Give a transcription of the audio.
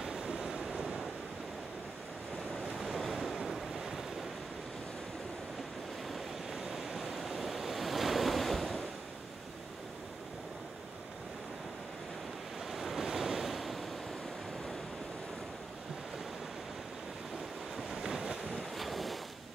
(no speech)